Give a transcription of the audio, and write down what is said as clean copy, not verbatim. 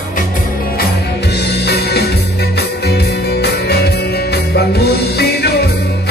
Bangun tidur.